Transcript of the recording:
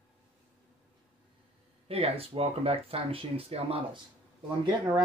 Hey guys, welcome back to Time Machine Scale Models. Well, I'm getting around.